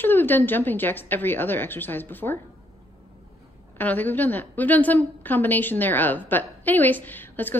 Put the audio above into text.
Sure that we've done jumping jacks every other exercise before. I don't think we've done that. We've done some combination thereof, but anyways, let's go.